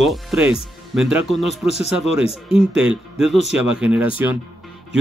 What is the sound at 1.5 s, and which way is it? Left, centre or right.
Speech, centre.